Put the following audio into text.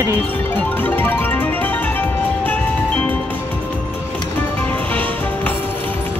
です。